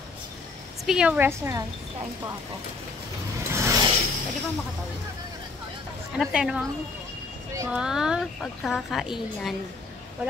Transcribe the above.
Speaking of restaurants, kain po ako. Pwede bang makatawid? Hanap tayo ng mga pagkakainan. Wala.